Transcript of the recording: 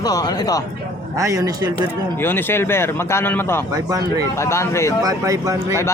Ito, ano ito? Ah, yun is silver dun. Unisilver, magkano naman to? 500. 500. 500.